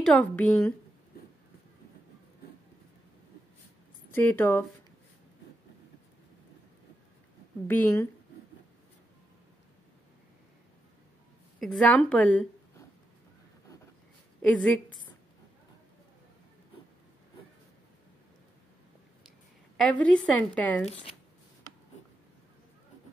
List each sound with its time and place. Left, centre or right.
0.0 s a woman's voice: centre
4.1 s speech: centre
7.6 s speech: centre
11.6 s a woman's voice: centre
19.8 s a woman's voice: centre
20.8 s speech: left